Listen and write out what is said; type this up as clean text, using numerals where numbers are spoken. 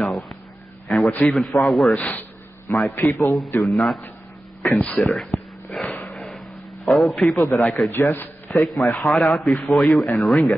Know. And what's even far worse, my people do not consider. Oh, people, that I could just take my heart out before you and wring it.